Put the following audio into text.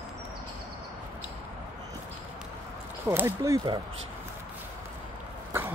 Oh, are they bluebells? God,